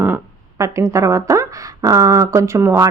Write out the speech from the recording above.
పట్టిన తర్వాత కొంచెం వాటర్.